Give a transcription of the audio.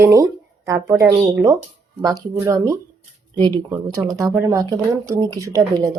নেই, তারপরে আমি এগুলো বাকিগুলো আমি রেডি করবো। চলো, তারপরে মাকে বললাম তুমি কিছুটা বেলে দাও।